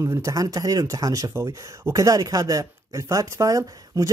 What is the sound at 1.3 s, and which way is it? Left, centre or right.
Speech, right.